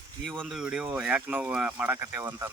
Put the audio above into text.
ಈ ಒಂದು ವಿಡಿಯೋ ಯಾಕೆ ನಾವು ಮಾಡಾಕತ್ತೇವ ಅಂತ.